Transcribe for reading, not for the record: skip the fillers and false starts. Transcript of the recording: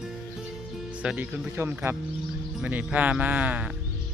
สวัสดีคุณผู้ชมครับ มื้อนี้พามา